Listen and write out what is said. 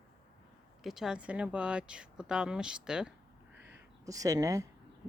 Geçen sene bu ağaç budanmıştı. Bu sene.